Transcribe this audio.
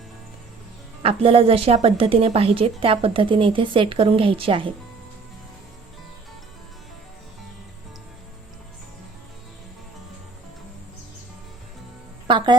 आपल्याला जशा पद्धतीने पाहिजेत त्या पद्धतीने इथे सेट करून घ्यायची आहे. पाकळ्या.